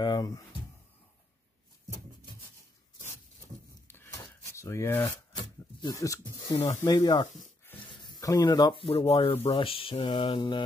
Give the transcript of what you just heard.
So yeah, it's, you know, maybe I'll clean it up with a wire brush and